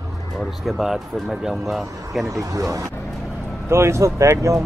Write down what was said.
और उसके बाद फिर मैं जाऊंगा कैनेडी की ओर। तो इस वक्त बैठ गया हूँ।